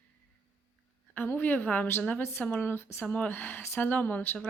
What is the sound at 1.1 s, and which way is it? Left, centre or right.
A woman's voice, left.